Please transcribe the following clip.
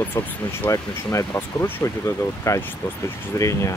Вот, собственно, человек начинает раскручивать вот это вот качество с точки зрения.